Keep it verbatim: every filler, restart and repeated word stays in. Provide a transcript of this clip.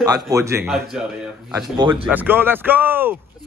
आज पहुंच जाएंगे, आज जा रहे हैं, आज पहुंच जाएंगे। Let's go, let's go.